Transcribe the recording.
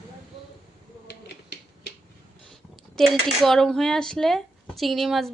তেলটি গরম হয়ে আসলে চিংড়ি মাছ।